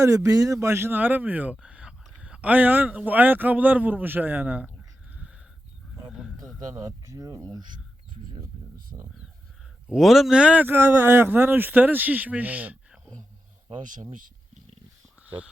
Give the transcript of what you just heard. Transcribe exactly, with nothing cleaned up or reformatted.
Ağrıyor, beynin başını ağrımıyor. Ayağın, bu ayakkabılar vurmuş ayağına. Ha buradan atıyor, uyuşturuyor beni sana. Oğlum ne alaka, ayakların uçları şişmiş. He. Başlamış.